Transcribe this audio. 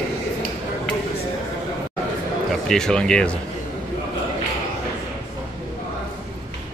Capricha, Languesa.